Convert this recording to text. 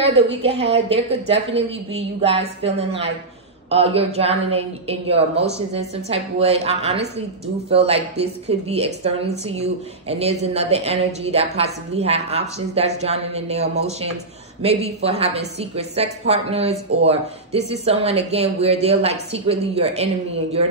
The week ahead, there could definitely be you guys feeling like you're drowning in your emotions in some type of way. I honestly do feel like this could be external to you, and there's another energy that possibly had options that's drowning in their emotions. Maybe for having secret sex partners, or this is someone, again, where they're like secretly your enemy and you're